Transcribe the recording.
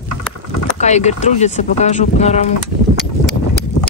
Пока Игорь трудится, покажу панораму.